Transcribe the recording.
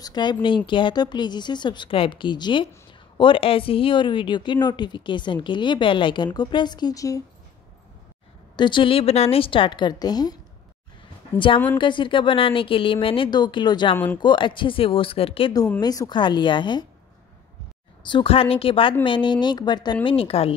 Subscribe नहीं किया है तो प्लीज़ इसे सब्सक्राइब कीजिए और ऐसे ही और वीडियो की नोटिफिकेशन के लिए बेल आइकन को प्रेस कीजिए। तो चलिए बनाने स्टार्ट करते हैं। जामुन का सिरका बनाने के लिए मैंने 2 किलो जामुन को अच्छे से वॉश करके धूप में सुखा लिया है। सुखाने के बाद मैंने इन्हें एक बर्तन में निकाल।